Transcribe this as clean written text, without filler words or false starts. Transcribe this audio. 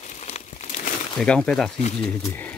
Pegava um pedacinho de